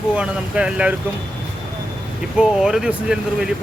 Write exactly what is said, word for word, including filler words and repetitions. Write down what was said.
പോവാണ്. നമുക്ക് എല്ലാവർക്കും ഇപ്പോൾ ഓരോ ദിവസം ചെല്ലുന്നതൊരു വലിയ.